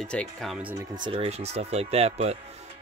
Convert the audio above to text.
Take commons into consideration, stuff like that, but